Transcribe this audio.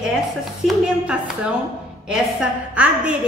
Essa cimentação, essa aderência.